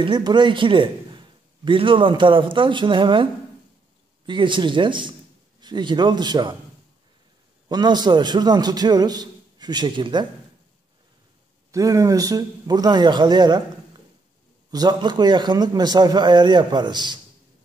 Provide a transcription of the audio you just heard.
Birli, bura ikili. Birli olan tarafından şunu hemen bir geçireceğiz. Şu ikili oldu şu an. Ondan sonra şuradan tutuyoruz. Şu şekilde. Düğümümüzü buradan yakalayarak uzaklık ve yakınlık mesafe ayarı yaparız.